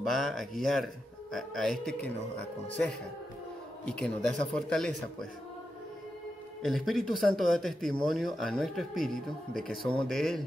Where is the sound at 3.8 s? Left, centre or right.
Centre.